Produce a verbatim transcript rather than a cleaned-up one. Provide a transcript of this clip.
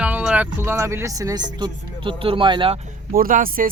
Olarak kullanabilirsiniz tut, tutturmayla. Buradan ses.